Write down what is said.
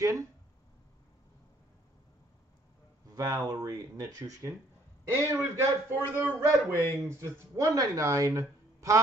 Valeri Nichushkin. And we've got for the Red Wings, just 199,